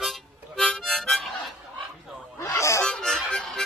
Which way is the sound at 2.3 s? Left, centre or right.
Left.